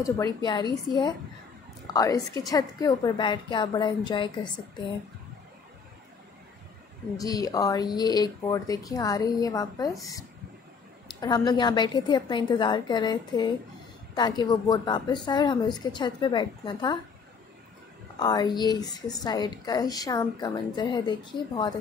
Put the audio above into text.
जो बड़ी प्यारी सी है और इसके छत के ऊपर बैठ के आप बड़ा एंजॉय कर सकते हैं जी। और ये एक बोट देखिए आ रही है वापस, और हम लोग यहाँ बैठे थे, अपना इंतज़ार कर रहे थे ताकि वो बोट वापस आए और हमें उसके छत पे बैठना था। और ये इसके साइड का शाम का मंज़र है, देखिए बहुत।